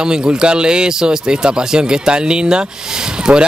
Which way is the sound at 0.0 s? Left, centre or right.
Centre.